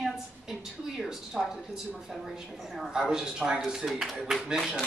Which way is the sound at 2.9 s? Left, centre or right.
Centre.